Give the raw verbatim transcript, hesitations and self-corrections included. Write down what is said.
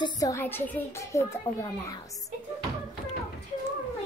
It's so high chasing kids around the house. It's a